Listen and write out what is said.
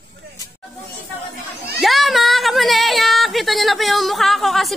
Yeah, mga kamanaya! Kita niyo na po yung mukha ko kasi.